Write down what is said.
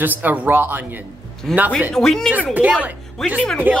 Just a raw onion. Nothing. We didn't even wash. We didn't even